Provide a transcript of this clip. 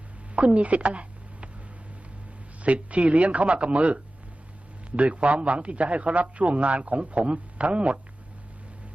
คุณมีสิทธิ์อะไร สิทธิ์ที่เลี้ยงเขามากับมือ ด้วยความหวังที่จะให้เขารับช่วงงานของผมทั้งหมด